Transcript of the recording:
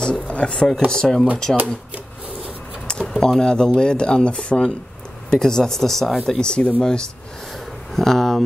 I focus so much on the lid and the front, because that's the side that you see the most.